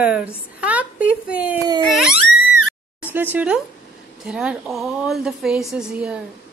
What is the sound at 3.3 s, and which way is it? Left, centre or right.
A woman's voice, centre.